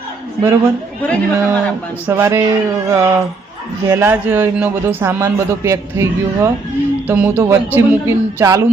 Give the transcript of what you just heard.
બરોબર. એમને સવારે વહેલા જ એમનો બધો સામાન બધો પેક થઈ ગયો હ, તો હું તો વચ્ચે મૂકીને ચાલુ.